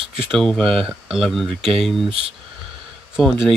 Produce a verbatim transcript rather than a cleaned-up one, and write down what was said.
Just over eleven hundred games, four hundred.